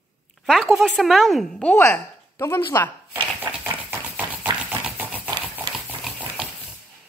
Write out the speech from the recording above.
Vá com a vossa mão. Boa! Então vamos lá.